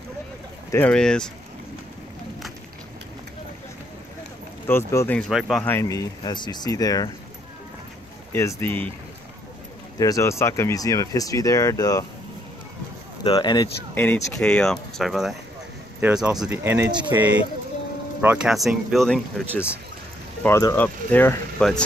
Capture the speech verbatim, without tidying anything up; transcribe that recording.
There is those buildings right behind me, as you see there, is the, there's the Osaka Museum of History there, the, the N H, N H K, uh, sorry about that. There's also the N H K Broadcasting Building, which is farther up there, but